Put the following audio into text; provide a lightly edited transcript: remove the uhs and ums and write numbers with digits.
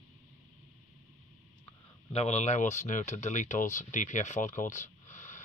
And that will allow us now to delete those DPF fault codes.